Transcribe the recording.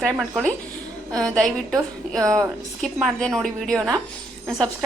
ಮಾಡ್ಕೊಳ್ಳಿ. ದಯವಿಟ್ಟು ಸ್ಕಿಪ್ ಮಾಡದೆ ನೋಡಿ ವಿಡಿಯೋನ. ಸಬ್ಸ್ಕ್ರೈಬ್.